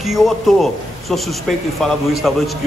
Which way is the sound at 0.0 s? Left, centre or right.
Centre.